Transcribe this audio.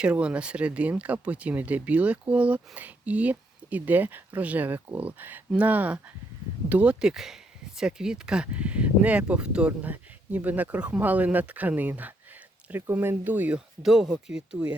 Червона серединка, потім іде біле коло і іде рожеве коло. На дотик ця квітка неповторна, ніби накрохмалена тканина. Рекомендую, довго квітує.